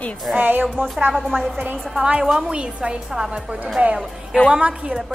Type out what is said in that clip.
Isso. É, eu mostrava alguma referência, eu falava, ah, eu amo isso. Aí eles falavam, é Portobello. Eu amo aquilo, é